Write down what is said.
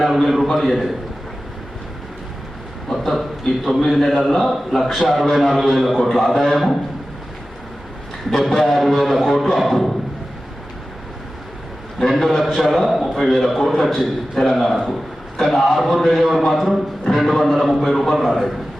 4,000 రూపాయలు ఇవ్వలేదు. మొత్తం ఈ 9 నెలల్లో 1,64,000 కోట్ల ఆదాయము, 76,000 కోట్లు అప్పు, 2,30,000 కోట్లు వచ్చింది తెలంగాణకు. కానీ ఆర్మూర్ నియోజకవర్గం మాత్రం 230 రూపాయలు రాలేదు.